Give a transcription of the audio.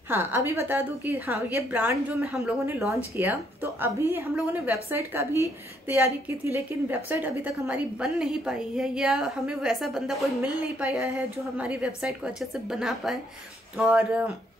हाँ, अभी बता दूं कि हाँ, ये ब्रांड जो हम लोगों ने लॉन्च किया, तो अभी हम लोगों ने वेबसाइट का भी तैयारी की थी, लेकिन वेबसाइट अभी तक हमारी बन नहीं पाई है या हमें वैसा बंदा कोई मिल नहीं पाया है जो हमारी वेबसाइट को अच्छे से बना पाए। और